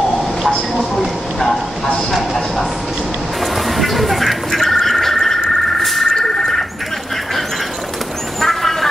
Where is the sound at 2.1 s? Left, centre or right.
Centre.